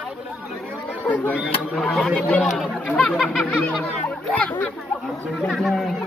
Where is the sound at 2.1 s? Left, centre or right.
Left.